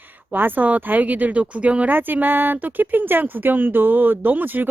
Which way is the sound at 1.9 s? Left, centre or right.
Right.